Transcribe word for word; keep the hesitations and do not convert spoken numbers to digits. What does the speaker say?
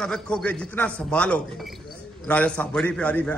रखोगे, जितना संभालोगे। राजा साहब, बड़ी प्यारी।